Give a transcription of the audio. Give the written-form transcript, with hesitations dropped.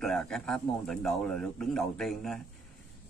Là cái pháp môn tịnh độ là được đứng đầu tiên đó.